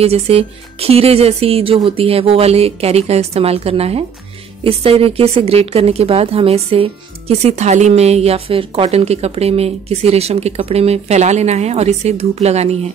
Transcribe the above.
जैसे खीरे जैसी जो होती है वो वाले कैरी का इस्तेमाल करना है। इस तरीके से ग्रेट करने के बाद हमें इसे किसी थाली में या फिर कॉटन के कपड़े में, किसी रेशम के कपड़े में फैला लेना है और इसे धूप लगानी है।